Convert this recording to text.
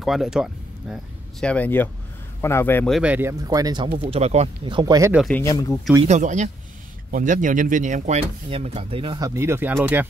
Qua lựa chọn. Đấy, xe về nhiều. Con nào về mới về thì em quay lên sóng phục vụ cho bà con. Không quay hết được thì anh em mình cứ chú ý theo dõi nhé. Còn rất nhiều nhân viên nhà em quay đấy, anh em mình cảm thấy nó hợp lý được thì alo cho em.